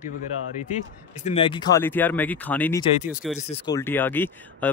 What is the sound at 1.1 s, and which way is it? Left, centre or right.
Speech, centre.